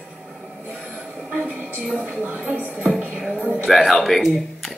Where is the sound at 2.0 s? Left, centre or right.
Right.